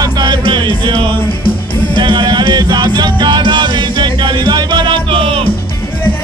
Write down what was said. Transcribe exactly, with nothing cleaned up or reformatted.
Basta de prohibición. Legalización, cannabis de calidad y barato.